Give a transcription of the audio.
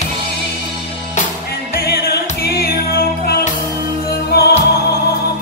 And then a hero comes along.